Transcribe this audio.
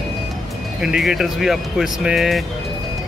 Indicators भी आपको इसमें।